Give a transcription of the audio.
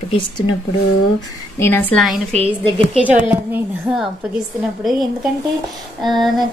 అప్పగిస్తున్నప్పుడు నేను అసలు ఆయన ఫేస్ దగ్గరికే చూడలేదు నేను అప్పగిస్తున్నప్పుడు. ఎందుకంటే నాకు.